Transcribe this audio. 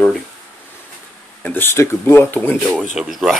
Dirty. And the sticker blew out the window as I was driving.